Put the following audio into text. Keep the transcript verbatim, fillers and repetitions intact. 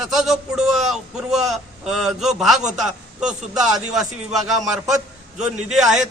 त्याचा जो पूर्व पूर्व अ, जो भाग होता तो सुद्धा आदिवासी विभागामार्फत जो निधी आहे.